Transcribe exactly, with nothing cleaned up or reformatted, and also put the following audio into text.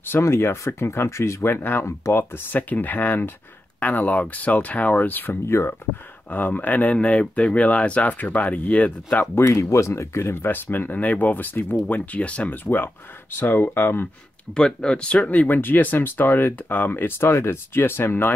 Some of the African countries went out and bought the second-hand analog cell towers from Europe. Um, and then they, they realized after about a year that that really wasn't a good investment, and they obviously all went G S M as well. So, um, but uh, certainly when G S M started, um, it started as G S M nine.